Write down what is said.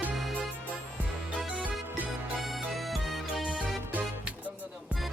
(no speech)